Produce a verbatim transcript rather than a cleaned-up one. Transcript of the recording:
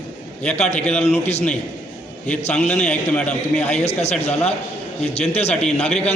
एका ठेकेदाराला नोटीस नाही, हे चांगलं नाही. ऐकतं मॅडम, तुम्ही I S कशासाठी झाला? हे जनतेसाठी, नागरिकां.